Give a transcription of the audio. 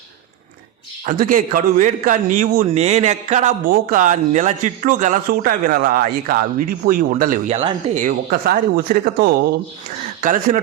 అందుకే కడువేడ్క నీవు నేనెక్కడ బోక నిలచిట్లు గలసూట వినరా. ఇక విడిపోయి ఉండలేవు. ఎలా అంటే ఒక్కసారి ఉసిరికతో కలిసిన.